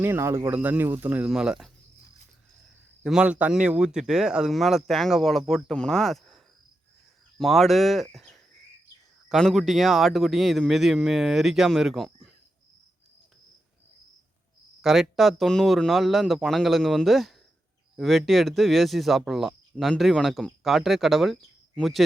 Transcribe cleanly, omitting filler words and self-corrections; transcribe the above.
4 குடம் தண்ணி ஊற்றணும். இது மேலே தண்ணியை ஊற்றிட்டு அதுக்கு மேலே தேங்காய் ஓலை போட்டோம்னா மாடு, கணுக்குட்டிங்க, ஆட்டுக்குட்டிங்க இது மெரிக்காமல் இருக்கும். கரெக்டாக 90 நாளில் இந்த பனங்கிழங்கு வந்து வெட்டி எடுத்து வேசி சாப்பிட்லாம். நன்றி, வணக்கம். காற்றே கடவுள், மூச்சே.